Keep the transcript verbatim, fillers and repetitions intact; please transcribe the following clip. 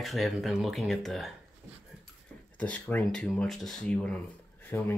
Actually, I haven't been looking at the at the screen too much to see what I'm filming.